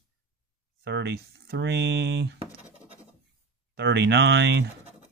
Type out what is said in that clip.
33, 39.